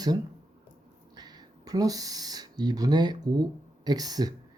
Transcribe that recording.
승 플러스 2분의 5x.